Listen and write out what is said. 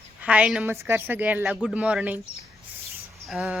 हाय, नमस्कार सगळ्यांना, good morning.